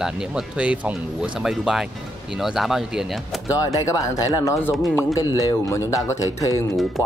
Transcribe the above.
Là nếu mà thuê phòng ngủ ở sân bay Dubai thì nó giá bao nhiêu tiền nhé. Rồi đây các bạn thấy là nó giống như những cái lều mà chúng ta có thể thuê ngủ qua.